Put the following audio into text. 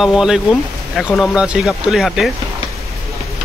আসসালামু আলাইকুম। এখন আমরা আছি গাবতলী হাটে।